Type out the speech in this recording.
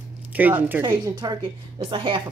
Cajun turkey. Cajun turkey. It's a half a